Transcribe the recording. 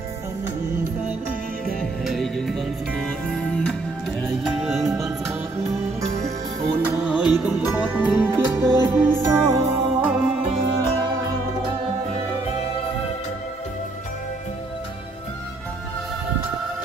អនុស្សាវរីយ៍ដែលយើងបានស្បត់ ដែលយើងបានស្បត់ អូនអើយកុំក្បត់ពាក្យពេចន៍សន្យា។